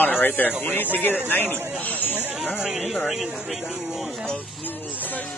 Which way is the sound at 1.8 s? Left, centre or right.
Left.